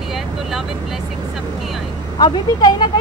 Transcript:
है, तो love and blessing सबकी आई। अभी भी कहीं ना कहीं।